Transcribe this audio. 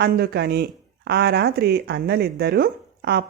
అందుకని ఆ రాత్రి అన్నలిద్దరూ ఆ